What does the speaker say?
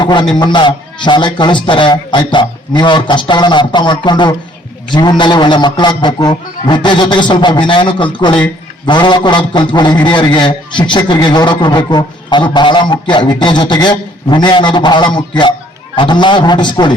ಕೂಡ ನಿಮ್ಮನ್ನ ಶಾಲೆಗೆ ಕಳಿಸ್ತಾರೆ, ಆಯ್ತಾ? ನೀವು ಅವ್ರ ಕಷ್ಟಗಳನ್ನ ಅರ್ಥ ಮಾಡ್ಕೊಂಡು ಜೀವನದಲ್ಲಿ ಒಳ್ಳೆ ಮಕ್ಕಳಾಗ್ಬೇಕು. ವಿದ್ಯೆ ಜೊತೆಗೆ ಸ್ವಲ್ಪ ವಿನಯನೂ ಕಲ್ತ್ಕೊಳ್ಳಿ, ಗೌರವ ಕೊಡೋದು ಕಲ್ತ್ಕೊಳ್ಳಿ. ಹಿರಿಯರಿಗೆ, ಶಿಕ್ಷಕರಿಗೆ ಗೌರವ ಕೊಡ್ಬೇಕು, ಅದು ಬಹಳ ಮುಖ್ಯ. ವಿದ್ಯೆ ಜೊತೆಗೆ ವಿನಯ ಅನ್ನೋದು ಬಹಳ ಮುಖ್ಯ, ಅದನ್ನ ರೂಢಿಸ್ಕೊಳ್ಳಿ.